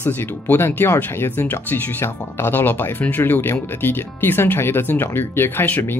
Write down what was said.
四季度，不但第二产业增长继续下滑，达到了6.5%的低点，第三产业的增长率也开始明。